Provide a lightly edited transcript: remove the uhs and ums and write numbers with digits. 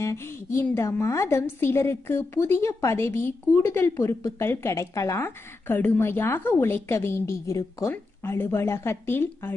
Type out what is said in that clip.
இந்த மாதம் சிலருக்கு புதிய பதவி, கூடுதல் பொறுப்புகள் கிடைக்கலாம். கடுமையாக உழைக்க வேண்டியிருக்கும். அலுவலகத்தில்.